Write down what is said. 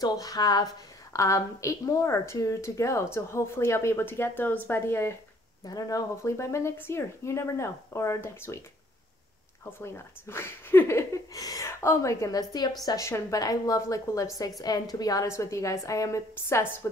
Still have 8 more to go. So hopefully I'll be able to get those by the, I don't know, hopefully by mid next year. You never know. Or next week. Hopefully not. Oh my goodness, the obsession. But I love liquid lipsticks, and to be honest with you guys, I am obsessed with